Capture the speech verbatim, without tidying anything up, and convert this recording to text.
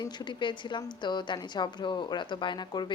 ছুটি পেয়েছিলাম, তো তানিশা, অভ্র ওরা তো বায়না করবে।